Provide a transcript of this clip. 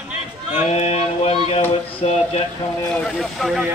And away we go. It's Jack coming out of grid 3.